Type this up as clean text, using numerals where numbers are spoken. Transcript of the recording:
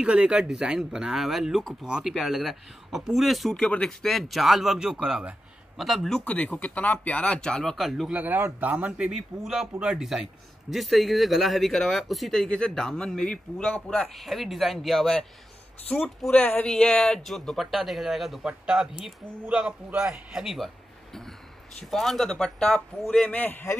गले का डिजाइन बनाया हुआ है, लुक बहुत ही प्यारा लग रहा है। और पूरे सूट के ऊपर देख सकते हैं जाल वर्क जो करा हुआ है, मतलब लुक देखो कितना प्यारा जाल वर्क का लुक लग रहा है। और दामन पे भी पूरा पूरा डिजाइन, जिस तरीके से गला हैवी करा हुआ है उसी तरीके से दामन में भी पूरा का पूरा हैवी डिजाइन दिया हुआ है। सूट पूरा हैवी है। जो दुपट्टा देखा जाएगा दुपट्टा भी पूरा का पूरा heavy work, chiffon का दुपट्टा पूरे में हैवी।